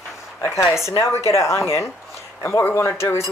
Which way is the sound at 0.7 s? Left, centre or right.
Left.